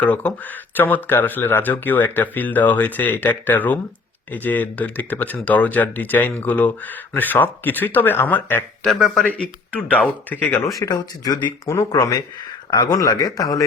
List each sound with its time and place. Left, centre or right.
0.0 s speech: centre
8.8 s speech: centre
9.4 s speech: centre
10.7 s a man's voice: left
10.9 s speech: left
11.9 s a man's voice: left